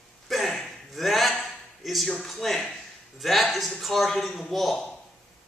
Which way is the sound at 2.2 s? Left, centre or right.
Centre.